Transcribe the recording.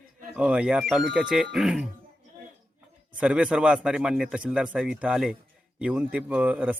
या तालुक्याचे सर्वे सर्व असणारे मान्य तहसीलदार साहेब इथं आले, येऊन ते रस्ते.